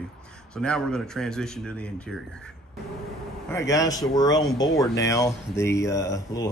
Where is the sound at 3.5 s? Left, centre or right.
Centre.